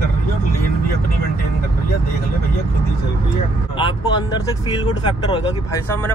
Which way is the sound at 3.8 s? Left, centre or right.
Centre.